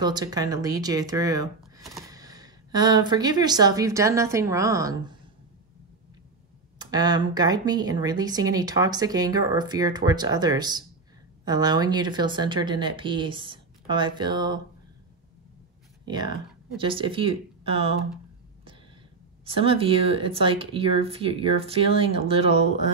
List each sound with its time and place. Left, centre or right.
0.0 s speech: centre
6.8 s speech: centre
16.1 s speech: centre
19.4 s speech: centre